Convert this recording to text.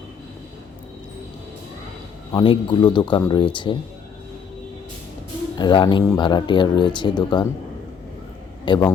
অনেকগুলো দোকান রয়েছে, রানিং ভাড়াটিয়া রয়েছে দোকান এবং।